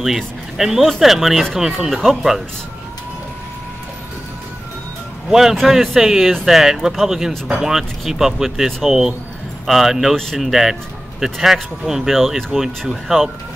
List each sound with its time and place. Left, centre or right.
0.0 s speech: centre
5.3 s speech: centre
5.6 s speech: centre